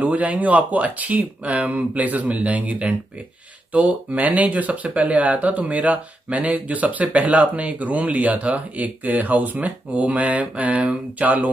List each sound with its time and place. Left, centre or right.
0.0 s speech: right